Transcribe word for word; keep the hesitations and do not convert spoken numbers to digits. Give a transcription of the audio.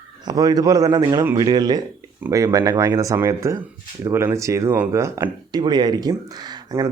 അപ്പോൾ ഇതുപോലെ തന്നെ നിങ്ങളും വീടുകളിൽ ബന്നൊക്കെ വാങ്ങിക്കുന്ന സമയത്ത് ഇതുപോലെ ഒന്ന് ചെയ്ത് നോക്കുക, അടിപൊളിയായിരിക്കും. അങ്ങനെ.